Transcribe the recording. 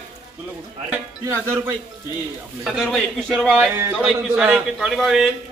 3000 रुपये, 1000 रुपये, 2100 रुपये, 21.25, 21.5, 22.5.